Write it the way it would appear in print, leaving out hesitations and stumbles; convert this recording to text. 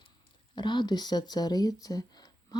Радуйся, царице,